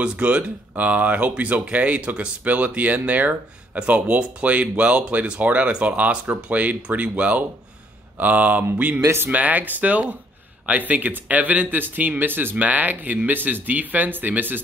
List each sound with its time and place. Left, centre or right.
0.0 s speech: right
9.0 s speech: right
9.3 s speech: right